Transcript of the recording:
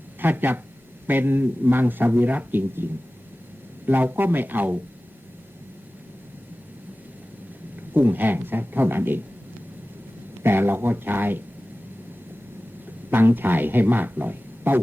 ถ้าจะเป็นมังสวิรัติจริงๆเราก็ไม่เอา กุ้งแห้งซะเท่านั้นเอง แต่เราก็ใช้ ตังฉ่ายให้มากหน่อยเต้า